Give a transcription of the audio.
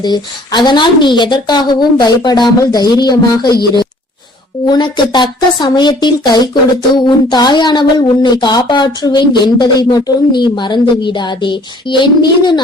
அதனால் நீ எதற்காகவும் பயப்படாமல் தைரியமாக இரு. உனக்கு தக்க சமயத்தில் கை கொடுத்து உன் தாயானவள் உன்னை காப்பாற்றுவேன் என்பதை மட்டும் நீ மறந்து விடாதே. என் மீது.